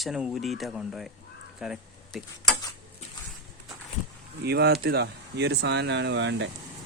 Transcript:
ഊരിയിട്ടാണ് കൊണ്ടുപോയത് കറക്റ്റ്. ഈ ഭാഗത്ത് ഇതാ ഈ ഒരു സാധനമാണ് വേണ്ടത്.